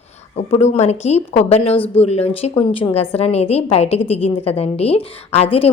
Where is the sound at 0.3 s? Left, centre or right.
Left.